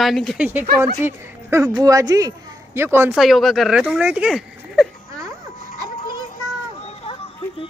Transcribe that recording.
यानी कि ये कौन सी बुआ जी, ये कौन सा योगा कर रहे हो तुम लेट के? अरे प्लीज ना।